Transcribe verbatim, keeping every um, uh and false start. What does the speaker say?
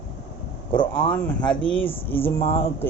குர்ஆன், ஹதீஸ், இஜ்மாவுக்கு.